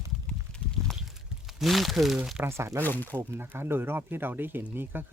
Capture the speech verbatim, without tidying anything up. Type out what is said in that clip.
นี่คือปราสาทละลมทมนะคะ โดยรอบที่เราได้เห็นนี่ก็